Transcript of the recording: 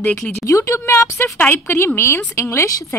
देख लीजिए। यूट्यूब में आप सिर्फ टाइप करिए मेंस इंग्लिश।